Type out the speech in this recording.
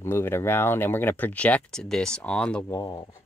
Move it around, and we're going to project this on the wall.